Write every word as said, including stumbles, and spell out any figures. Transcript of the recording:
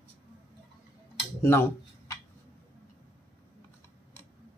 Now.